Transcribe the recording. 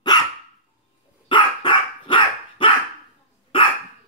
(no speech)